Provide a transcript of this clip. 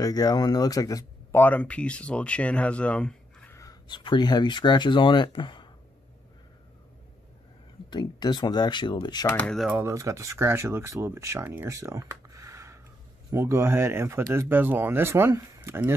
There you go. And it looks like this bottom piece, this little chin, has some pretty heavy scratches on it. I think this one's actually a little bit shinier though, although it's got the scratch, it looks a little bit shinier. So we'll go ahead and put this bezel on this one. And this